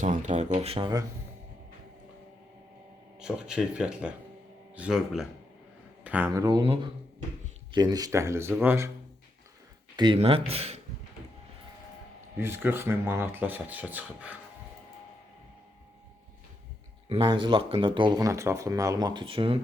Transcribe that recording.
Sanitar qovşağı çox keyfiyyətlə, zövqlə təmir olunub. Geniş dəhlizi var. Qiymət 140 min manatla satışa çıxıb. Mənzil haqqında dolğun ətraflı məlumat üçün.